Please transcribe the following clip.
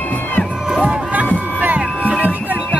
Parti vert, je ne rigole pas.